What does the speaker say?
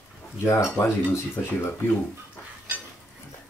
Già quasi non si faceva più.